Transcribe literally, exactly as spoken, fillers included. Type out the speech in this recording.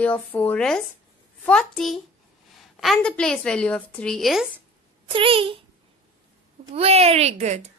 Of four is forty. And the place value of three is three. Very good.